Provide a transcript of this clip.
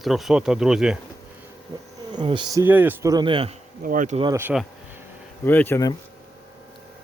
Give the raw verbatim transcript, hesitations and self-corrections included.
триста, друзі. З цієї сторони, давайте зараз ще витягнемо.